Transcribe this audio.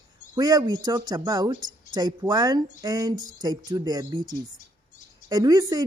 where we talked about type 1 and type 2 diabetes. And we said